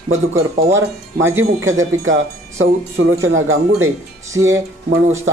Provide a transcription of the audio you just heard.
मधुकर पवार, माजी मुख्याध्यापिका सौ सुलोचना गांगुडे, CA Manoj.